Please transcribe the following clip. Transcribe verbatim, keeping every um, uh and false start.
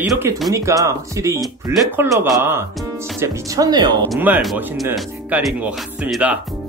이렇게 두니까 확실히 이 블랙 컬러가 진짜 미쳤네요. 정말 멋있는 색깔인 것 같습니다.